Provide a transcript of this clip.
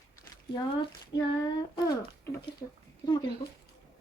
야, 야, 또 막혔어요. 계속 막히네, 이거.